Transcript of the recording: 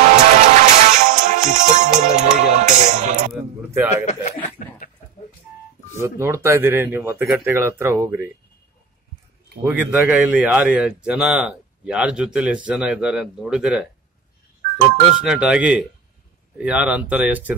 23ನೇ ಮೇಗೆ ಅಂತರ ಗುರುತೇ ಆಗುತ್ತೆ. ಇವತ್ತು ನೋಡ್ತಾ ಇದ್ದೀರಿ ನೀವು, ಮತಗಟ್ಟೆಗಳ ಹತ್ರ ಹೋಗ್ರಿ, ಹೋಗಿದ್ದಾಗ ಇಲ್ಲಿ ಯಾರು ಜನ, ಯಾರ ಜೊತೆಲಿ ಎಷ್ಟು ಜನ ಇದ್ದಾರೆ ಅಂತ ನೋಡಿದ್ರೆ ಪ್ರಪೋರ್ಷನೇಟ್ ಆಗಿ ಯಾರ ಅಂತರ ಎಷ್ಟು.